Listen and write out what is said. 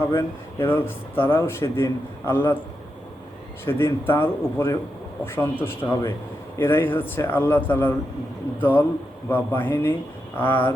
হবেন এবং তারাও সেদিন তার উপরে অসন্তুষ্ট হবে। এরাই হচ্ছে আল্লাহ তাআলার দল বা বাহিনী। আর।